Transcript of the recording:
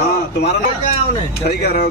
हाँ, तुम्हारा ना सही कह रहे हो।